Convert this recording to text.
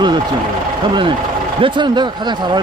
부러졌지. 그러면 내 차는 내가 가장 잘 알고.